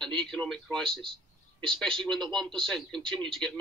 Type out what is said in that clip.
And the economic crisis, especially when the 1% continue to get